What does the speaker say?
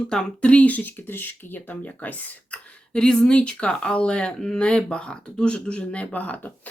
Там трішечки-трішечки є там якась різничка, але небагато, дуже-дуже небагато.